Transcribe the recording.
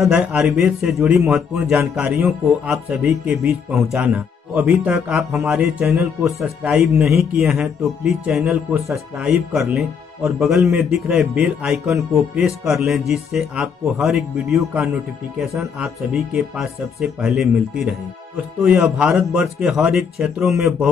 है आयुर्वेद से जुड़ी महत्वपूर्ण जानकारियों को आप सभी के बीच पहुंचाना। तो अभी तक आप हमारे चैनल को सब्सक्राइब नहीं किए हैं तो प्लीज़ चैनल को सब्सक्राइब कर लें और बगल में दिख रहे बेल आइकन को प्रेस कर लें, जिससे आपको हर एक वीडियो का नोटिफिकेशन आप सभी के पास सबसे पहले मिलती रहे। दोस्तों, यह भारतवर्ष के हर एक क्षेत्रों में।